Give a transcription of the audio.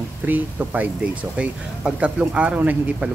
3 to 5 days, okay? Pag 3 araw na hindi pa